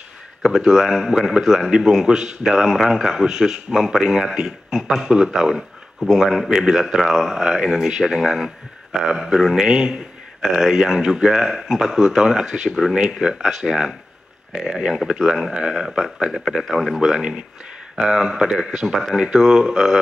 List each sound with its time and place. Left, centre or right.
0.4 s a man's voice: centre
9.7 s a man's voice: centre
17.0 s a man's voice: centre